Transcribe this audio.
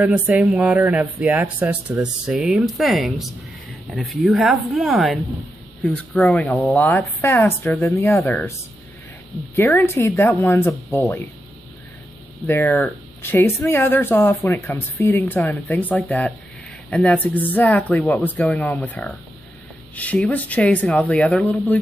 In the same water and have the access to the same things. And if you have one who's growing a lot faster than the others, guaranteed that one's a bully. They're chasing the others off when it comes feeding time and things like that. And that's exactly what was going on with her. She was chasing all the other little blue